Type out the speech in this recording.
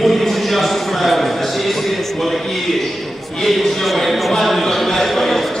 Будем сейчас устраивать на сессии вот такие вещи. Едем все в военкомат, не дожидаясь повесток.